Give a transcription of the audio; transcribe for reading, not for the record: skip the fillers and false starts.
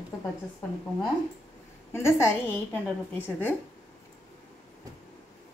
எடுத்து பர்ச்சேஸ் பண்ணிக்கோங்க. இந்த சாரீ 800 ருபீஸ் இது.